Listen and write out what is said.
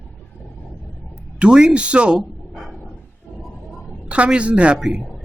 Doing so, Tom isn't happy.